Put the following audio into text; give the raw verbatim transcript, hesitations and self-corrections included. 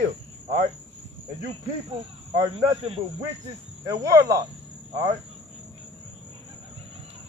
All right? And you people are nothing but witches and warlocks. All right?